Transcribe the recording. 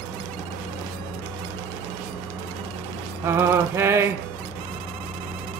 Okay.